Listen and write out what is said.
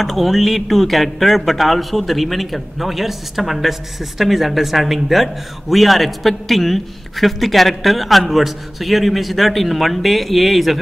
Only two character but also the remaining character. Now here system is understanding that we are expecting fifth character onwards. So here you may see that in Monday A is a